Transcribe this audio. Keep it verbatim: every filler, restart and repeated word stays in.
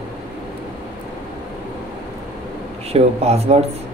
Show passwords.